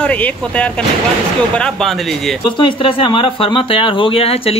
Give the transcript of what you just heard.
और एक को तैयार करने के बाद इसके ऊपर आप बांध लीजिए। दोस्तों इस तरह से हमारा फर्मा तैयार हो गया है। चलिए।